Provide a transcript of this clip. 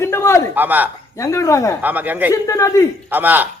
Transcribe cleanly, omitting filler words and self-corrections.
போது ஆமா. எங்க விடுறாங்க? ஆமா, கங்கை. சிந்து நதி. ஆமா.